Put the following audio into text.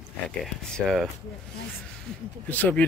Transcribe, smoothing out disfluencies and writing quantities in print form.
Okay, so Yeah, nice. It's so beautiful.